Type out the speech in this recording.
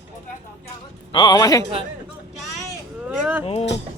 เอาไหม โอ้